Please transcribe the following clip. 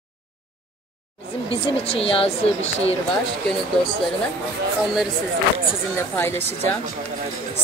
Bizim için yazdığı bir şiir var gönül dostlarına. Onları sizinle paylaşacağım.